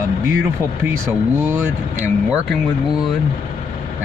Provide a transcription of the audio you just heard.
A beautiful piece of wood and working with wood.